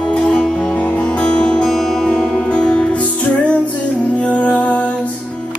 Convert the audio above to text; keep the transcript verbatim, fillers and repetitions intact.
Strands in your eyes.